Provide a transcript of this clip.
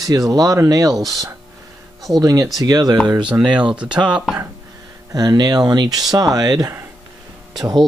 He has a lot of nails holding it together. There's a nail at the top and a nail on each side to hold.